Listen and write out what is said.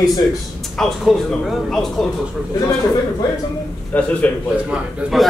26. I was close though. I was close. Isn't that your favorite player or something? That's his favorite player. That's my.